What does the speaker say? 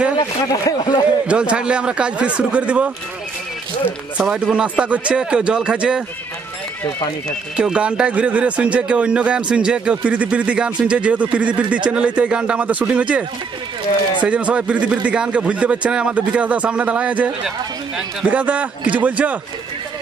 জল ছাড়লে আমরা কাজ ফির শুরু করে দিব। সবাই একটু নাস্তা করছে, কেউ জল খাচ্ছে, কেউ গানটাই ঘুরে ঘুরে শুনছে, কেউ অন্য গান শুনছে, কেউ প্রীতি প্রীতি গান শুনছে। যেহেতু প্রীতি প্রীতি চ্যানেলেতে এই গানটা আমাদের শুটিং হচ্ছে, সেই জন্য সবাই প্রীতি প্রীতি গানকে ভুলতে পারছে না। আমাদের বিকাশ দা সামনে দাঁড়ায় আছে। বিকাশ দা, কিছু বলছো?